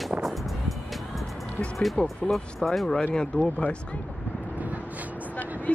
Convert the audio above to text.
These people full of style riding a dual bicycle.